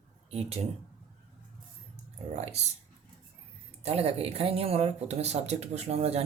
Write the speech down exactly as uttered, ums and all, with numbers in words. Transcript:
eaten rice. তাহলে দেখো, এখানে নিয়ম হলো, প্রথমে সাবজেক্ট বসলো আমরা জানি।